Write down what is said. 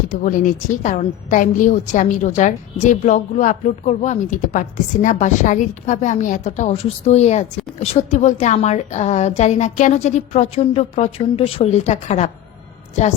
বলে নিচ্ছি, কারণ টাইমলি হচ্ছে আমি রোজার যে ব্লগগুলো আপলোড করব আমি দিতে পারতেছি না, বা শারীরিকভাবে আমি এতটা অসুস্থ হয়ে আছি। সত্যি বলতে আমার জানি না কেন জানি প্রচণ্ড প্রচণ্ড শরীরটা খারাপ। জাস্ট।